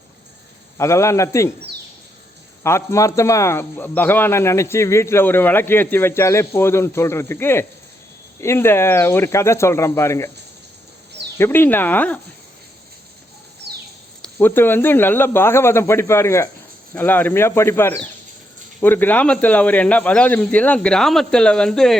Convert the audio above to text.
அதெல்லாம் நத்திங். ஆத்மார்த்தமாக பகவானை நினச்சி வீட்டில் ஒரு விளக்கு ஏற்றி வச்சாலே போதும்னு சொல்கிறதுக்கு இந்த ஒரு கதை சொல்கிறேன் பாருங்கள். எப்படின்னா, ஒருத்தர் வந்து நல்ல பாகவதம் படிப்பாருங்க, நல்லா அருமையாக படிப்பார். ஒரு கிராமத்தில் அவர் என்ன, அதாவது முந்தியெல்லாம் கிராமத்தில் வந்து